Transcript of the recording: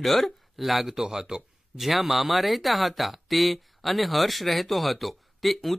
ડર લાગતો હતો. જ્યાં મામા રહેતા હતા તે અને હર્ષ રહેતો હતો તે.